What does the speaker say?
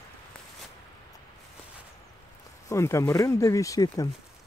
Вон там рында висит, там.